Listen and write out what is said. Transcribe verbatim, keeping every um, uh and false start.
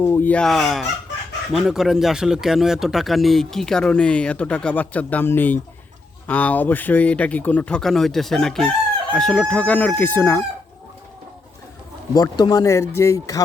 ইয়া মনে করেন যে আসলে কেন এত টাকা নেই, কি কারণে এত টাকা বাচ্চার দাম নেই, অবশ্যই এটা কি কোনো ঠকানো হইতেছে নাকি? আসলে ঠকানোর কিছু না। বর্তমানের যেই খাবার।